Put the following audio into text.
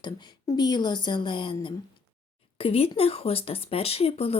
біло-зеленим. Квітне хоста з першої половини.